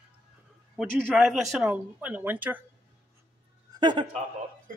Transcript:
Would you drive this in the winter? Top up.